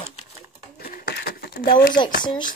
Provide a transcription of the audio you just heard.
That was like seriously.